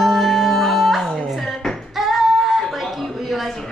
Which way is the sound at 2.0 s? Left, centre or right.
Centre.